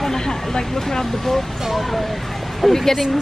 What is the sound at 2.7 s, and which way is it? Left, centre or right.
Speech, centre.